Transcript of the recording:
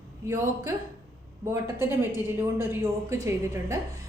Yoke ബോട്ടത്തിന്റെ material കൊണ്ട് ഒരു yoke ചെയ്തിട്ടുണ്ട്.